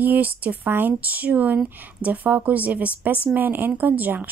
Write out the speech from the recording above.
Used to fine-tune the focus of a specimen in conjunction.